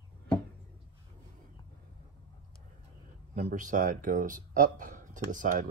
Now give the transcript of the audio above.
Number side goes up to the side.